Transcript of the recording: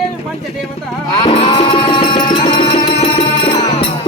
పంచదేవత.